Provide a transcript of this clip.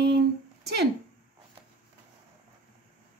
10.